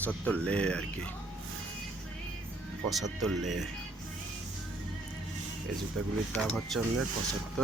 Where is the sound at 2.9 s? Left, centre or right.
Centre.